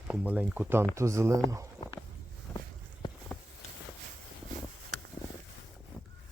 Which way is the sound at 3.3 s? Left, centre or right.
Centre.